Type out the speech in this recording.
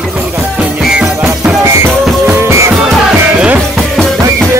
Eh?